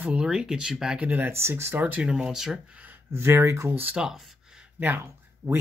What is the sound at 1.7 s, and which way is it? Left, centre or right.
Speech, right.